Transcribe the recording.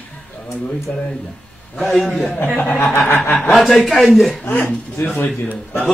Kaa nje. Wacha ikae nje. Jesu aingĩre.